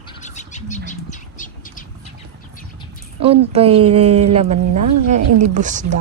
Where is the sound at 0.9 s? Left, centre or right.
Left.